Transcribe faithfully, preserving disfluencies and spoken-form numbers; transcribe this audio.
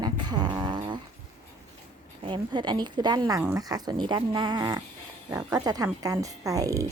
นะคะ แพมเพิร์สอันนี้คือด้านหลังนะคะ ส่วนนี้ด้านหน้า เราก็จะทำการใส่